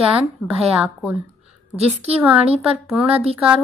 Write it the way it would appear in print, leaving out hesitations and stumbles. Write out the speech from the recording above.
चैन, भयाकुल। जिसकी वाणी पर पूर्ण अधिकार।